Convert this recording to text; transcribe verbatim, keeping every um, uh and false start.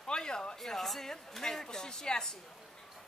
Oh ja, ja. Heb je gezien? Leuk, hè? Precies Jessie.